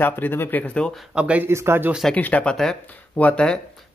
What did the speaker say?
आप रिदम में प्ले करते हो। अब गाइज इसका जो सेकंड स्टेप आता है वो आता है।